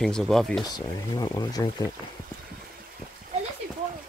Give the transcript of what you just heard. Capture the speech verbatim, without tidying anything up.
Things above you, so you might want to drink it. At least you.